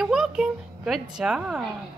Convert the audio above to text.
Walking. Good job.